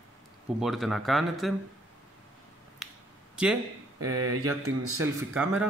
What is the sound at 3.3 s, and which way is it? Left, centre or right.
Speech, centre.